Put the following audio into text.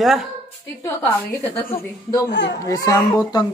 TikTok आ गई कहता खुद ही दो मुझे। ये सैम बहुत तंग।